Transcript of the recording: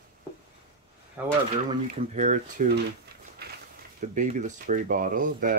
However, when you compare it to the Babylist spray bottle,